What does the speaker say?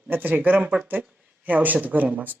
नाहीतर हे गरम पडते, हे औषध गरम असतं.